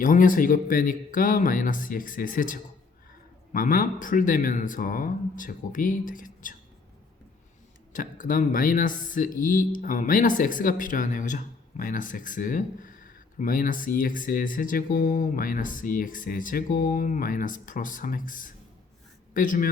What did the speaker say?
0에서 이거 빼니까 마이너스 2x의 세제곱. 마마 풀되면서 제곱이 되겠죠. 자, 그 다음 마이너스 2, 마이너스 x가 필요하네요. 그죠? 마이너스 x. 마이너스 2x의 세제곱, 마이너스 2x의 제곱, 마이너스 플러스 3x. 빼주면.